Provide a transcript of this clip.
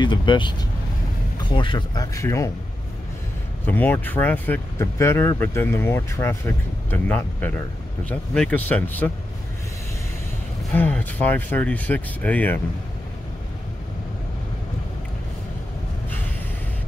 The best course of action. The more traffic, the better, but then the more traffic, the not better. Does that make a sense? It's 5:36 a.m.